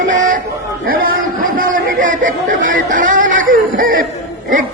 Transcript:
এবং সোশ্যাল মিডিয়ায় দেখতে পাই তারাও নাকি সেফ।